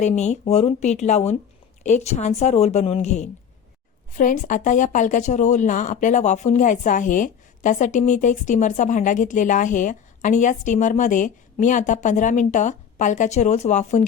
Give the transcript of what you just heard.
मी वरून पीठ लावून एक छानसा रोल बनवून घेईन. फ्रेंड्स, आता या पालकाच्या रोलना आपल्याला वाफून घ्यायचा आहे. त्यासाठी मी इथे एक स्टीमरचा भांडा घेतलेला आहे आणि या स्टीमरमध्ये मी आता 15 मिनटं पालकाचे रोल्स वाफून.